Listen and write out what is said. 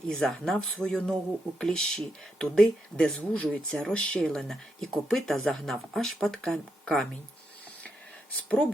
І загнав свою ногу у кліщі, туди, де звужується розщелина, і копита загнав аж під камінь.